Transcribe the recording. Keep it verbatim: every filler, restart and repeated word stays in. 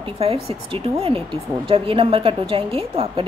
Forty five, sixty two and eighty four. जब ये number cut हो जाएंगे तो आपका।